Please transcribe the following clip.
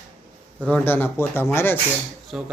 રોંઢાના પોતા મારે છે. છોકરા.